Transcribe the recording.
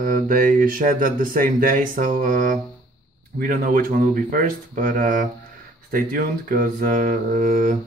They shed at the same day, so we don't know which one will be first, but stay tuned because